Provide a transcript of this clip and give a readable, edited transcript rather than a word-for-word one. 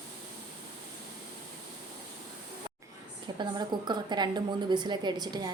അപ്പോൾ നമ്മുടെ കുക്കറൊക്കെ 2-3 വിസിലൊക്കെ അടിച്ചിട്ട് ഞാൻ.